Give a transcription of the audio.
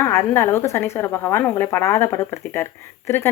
அந்த அளவுக்கு சனீஸ்வர பகவான் உங்களை படாத படுபடுத்திட்டார்.